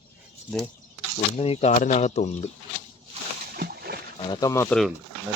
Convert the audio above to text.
ഇതേ കുരുന്തൻ ഈ കാടിനകത്തുണ്ട്, അനക്കം മാത്രമേ ഉള്ളൂ.